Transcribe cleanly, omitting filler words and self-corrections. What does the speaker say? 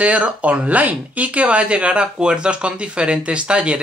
Online y que va a llegar a acuerdos con diferentes talleres.